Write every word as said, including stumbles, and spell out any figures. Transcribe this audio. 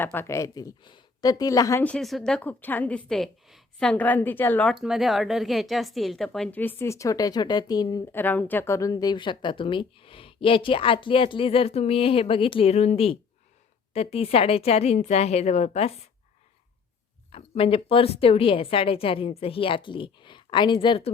पाकळ्या येतील. तर ती लहानशीसुद्धा खूप छान दिसते. संक्रांतीच्या लॉटमध्ये ऑर्डर घ्यायच्या असतील तर पंचवीस तीस छोट्या छोट्या तीन राऊंडच्या करून देऊ शकता तुम्ही. याची आतली आतली जर तुम्ही हे बघितली रुंदी तर ती साडेचार इंच आहे जवळपास, म्हणजे पर्स तेवढी आहे साडेचार इंच ही आतली. आणि जर तुम्ही.